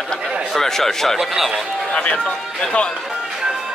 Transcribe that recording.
Kom igen, kör, kör. Vad kan det vara? Jag vet inte.